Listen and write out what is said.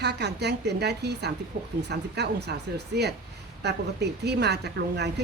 ค่าการแจ้งเตือนได้ที่ 36-39 องศาเซลเซียส แต่ปกติที่มาจากโรงงานขึ้น